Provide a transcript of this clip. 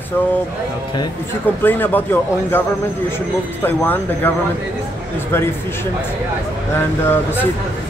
So if you complain about your own government, you should move to Taiwan. The government is very efficient, and the city.